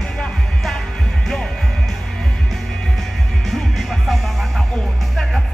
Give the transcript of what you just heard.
Sa inyo. Lumipas ang mga taon.